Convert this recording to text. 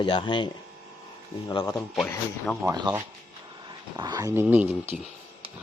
อย่าให้ นี่เราก็ต้องปล่อยให้น้องหอยเขา ให้นิ่งๆจริงๆ